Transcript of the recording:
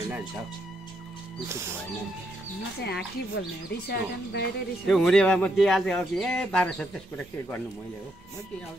नि त, त्यसो भएन नि। म चाहिँ हाँकी बोल्ने रिसाएर बाहिर। त्यो हुने भए म दिइहाल्थेँ अघि। ए 1227 कुरा के गर्नु मैले हो, म दिइहाल्थेँ।